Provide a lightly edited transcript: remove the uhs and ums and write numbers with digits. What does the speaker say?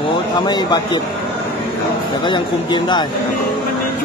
ทำให้บาดเจ็บ แต่ก็ยังคุมเกมได้